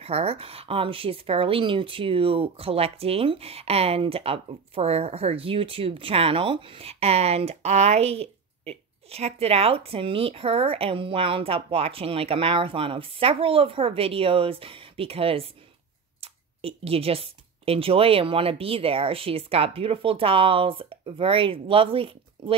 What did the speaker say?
Her. She's fairly new to collecting and for her YouTube channel. And I checked it out to meet her and wound up watching like a marathon of several of her videos because you just enjoy and want to be there. She's got beautiful dolls, very lovely.